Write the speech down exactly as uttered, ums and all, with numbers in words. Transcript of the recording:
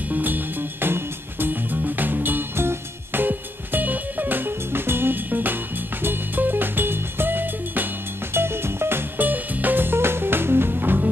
(no speech)